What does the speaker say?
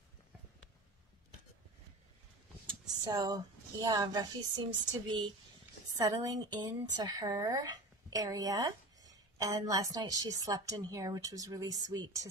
So yeah, Refy seems to be settling into her area. And last night she slept in here, which was really sweet to